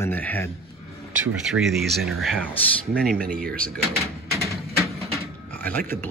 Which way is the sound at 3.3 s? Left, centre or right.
Right.